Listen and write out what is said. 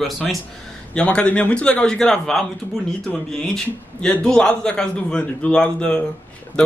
E é uma academia muito legal de gravar, muito bonito o ambiente. E é do lado da casa do Vander, do lado da